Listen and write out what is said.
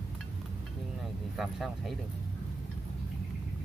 Nhưng này thì làm sao mà sảy được.